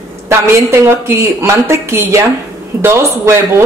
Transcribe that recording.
También tengo aquí mantequilla, 2 huevos.